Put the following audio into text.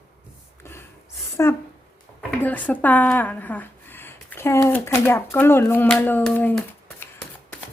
สับ The Star นะคะ แค่ขยับก็หล่นลงมาเลย